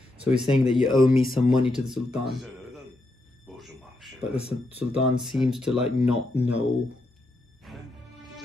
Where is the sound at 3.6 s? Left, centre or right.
Centre.